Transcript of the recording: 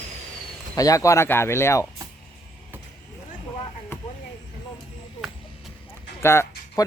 พยากรณ์อากาศไปแล้ว ก็พอ